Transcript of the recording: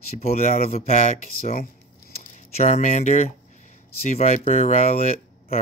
She pulled it out of a pack. So, Charmander, Seviper, Rowlet,